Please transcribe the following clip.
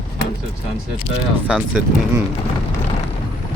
Sunset, সানসেটটাই। Sunset.